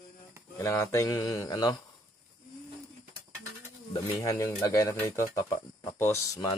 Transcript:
Kailangan natin ano, damihan yung lagay natin dito. Tapos